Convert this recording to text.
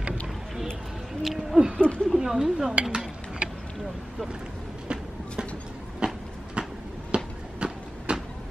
你好重，你好重。